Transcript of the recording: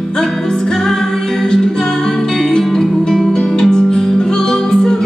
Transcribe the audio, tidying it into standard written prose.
Отпускаешь в дальний путь, в лом.